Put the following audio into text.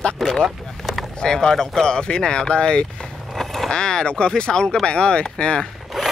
Tắt lửa. Xem coi động cơ ở phía nào đây. À, động cơ phía sau luôn các bạn ơi nè.